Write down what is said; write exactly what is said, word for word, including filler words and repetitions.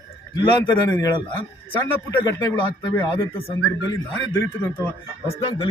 ಇಲ್ಲ ಅಂತ ನಾನೇನು ಹೇಳಲ್ಲ. ಸಣ್ಣ ಪುಟ್ಟ ಘಟನೆಗಳು ಆಗ್ತವೆ. ಆದಂಥ ಸಂದರ್ಭದಲ್ಲಿ ನಾನೇ ದಲಿತರಂತ ಹೊಸದಾಗಿ ದಲಿತ.